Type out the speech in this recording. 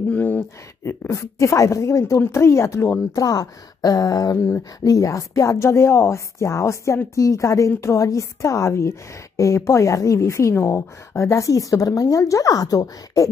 Ti fai praticamente un triathlon tra lì la spiaggia di Ostia, Ostia Antica dentro agli scavi, e poi arrivi fino da Sisto per mangiare il gelato e